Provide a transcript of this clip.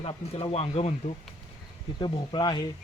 आपण त्याला वांग म्हणतो. तिथं भोपळा आहे.